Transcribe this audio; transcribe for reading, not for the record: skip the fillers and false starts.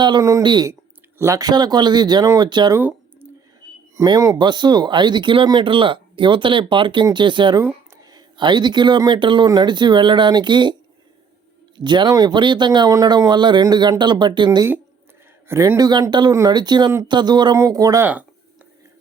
నుండి లక్షల కొలది జనం వచ్చారు. మేము బస్సు 5 కిలోమీటర్ల యువతలే పార్కింగ్ చేశారు. 5 కిలోమీటర్లు నడిచి వెళ్ళడానికి జనం విపరీతంగా ఉండడం వల్ల 2 గంటలు పట్టింది. 2 గంటలు నడిచినంత దూరము కూడా.